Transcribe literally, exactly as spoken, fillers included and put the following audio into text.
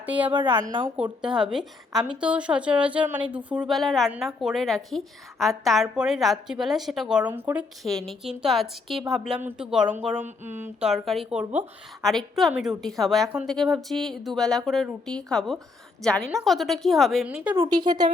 রাতে আবার রান্নাও করতে হবে। আমি তো সচরাচর মানে দুপুরবেলা রান্না করে রাখি, আর তারপরে রাত্রিবেলা সেটা গরম করে খেয়ে নিই। কিন্তু আজকে ভাবলাম একটু গরম গরম তরকারি করব, আর একটু আমি রুটি খাবো। এখন থেকে ভাবছি দুবেলা করে রুটি খাবো, জানি না কতটা কী হবে। এমনি তো রুটি খেতে আমি।